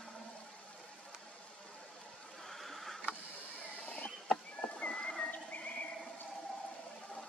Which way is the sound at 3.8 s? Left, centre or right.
Left.